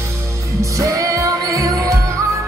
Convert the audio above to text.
Tell me one.